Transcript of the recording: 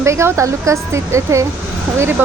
आंबेगाव तालुका स्थित येथे वीर.